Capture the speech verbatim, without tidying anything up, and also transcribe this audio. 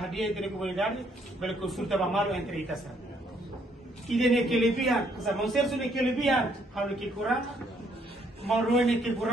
Dia ita comunidade bele consulta ba malu entre ita sa. Ide ne kelebihan, sa mau sersu ne kelebihan, kalau kekurangan, mau ne kekurangan.